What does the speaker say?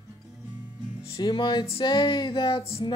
She might say that's